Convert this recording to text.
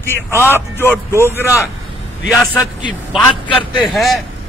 कि आप जो डोगरा रियासत की बात करते हैं,